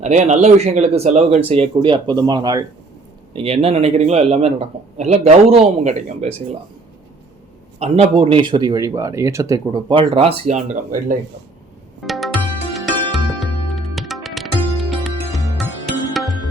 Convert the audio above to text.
நிறைய நல்ல விஷயங்களுக்கு செலவுகள் செய்யக்கூடிய அற்புதமான நாள். நீங்கள் என்ன நினைக்கிறீங்களோ எல்லாமே நடக்கும். எல்லாம் கௌரவமும் கிடைக்கும். பேசிக்கலாம். அன்னபூர்ணேஸ்வரி வழிபாடு ஏற்றத்தை கொடுப்பாள். ராசியா நிறம் வெள்ளை நிறம்.